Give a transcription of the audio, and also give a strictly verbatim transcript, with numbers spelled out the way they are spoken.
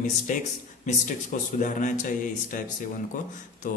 Mistakes mistakes को सुधारना चाहिए इस टाइप से उनको। तो।